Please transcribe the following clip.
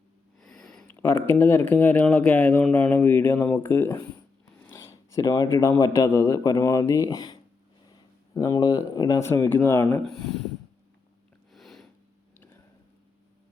വർക്കിന്റെ തിരക്കും കാര്യങ്ങളൊക്കെ ആയതുകൊണ്ടാണ് വീഡിയോ നമുക്ക് സ്ഥിരമായിട്ട് ഇടാൻ പറ്റാത്തത്. പരമാവധി നമ്മൾ ഇടാൻ ശ്രമിക്കുന്നതാണ്.